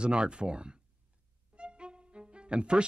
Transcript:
An art form. And first